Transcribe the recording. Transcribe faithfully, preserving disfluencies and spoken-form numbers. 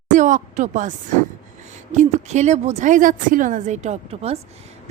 যে অক্টোপাস, কিন্তু খেলে বোঝাই যাচ্ছিল না যে এটা অক্টোপাস।